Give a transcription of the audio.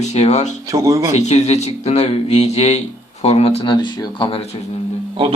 Bir şey var. Çok uygun. 800'e çıktığında VGA formatına düşüyor kamera çözünürlüğü. O.